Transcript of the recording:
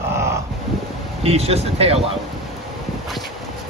He's just a tail out.